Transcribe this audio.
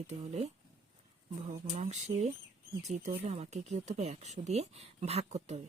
যেতে হলে, ভগ্নাংশে যেতে হলে আমাকে কি করতে হবে? 100 দিয়ে ভাগ করতে হবে।